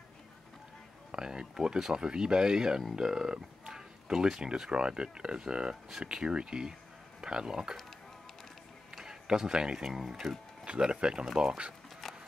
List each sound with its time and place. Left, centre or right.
1.1 s speech: centre
8.9 s a sound: centre
9.8 s speech: centre
10.6 s speech: centre